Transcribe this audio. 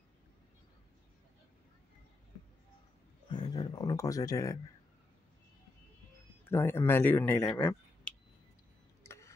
အဲကျွန်တော်ဦးလုံးကောက်ဆွဲထည့်လိုက်မယ်။ပြီးတော့အမှန်လေးကိုနှိပ်လိုက်မယ်။